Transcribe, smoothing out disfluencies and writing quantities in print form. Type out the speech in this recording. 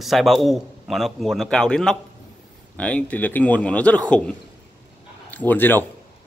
Size 3U mà nó nguồn nó cao đến nóc. Đấy, thì là cái nguồn của nó rất là khủng. Nguồn dây đồng.